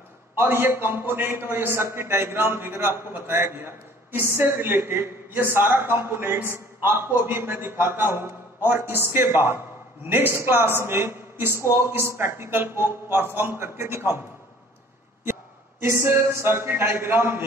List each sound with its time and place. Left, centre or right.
0.4 s a man's voice: right
15.8 s a man's voice: right